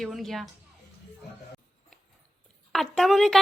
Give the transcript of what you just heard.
जेवून घ्या. आता मग मी काय.